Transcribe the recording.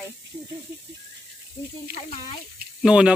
จริงๆใช้ไม้ โน่นนะ